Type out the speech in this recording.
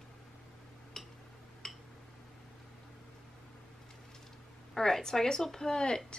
Alright, so I guess we'll put